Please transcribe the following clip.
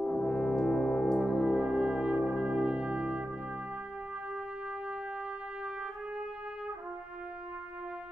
(no speech)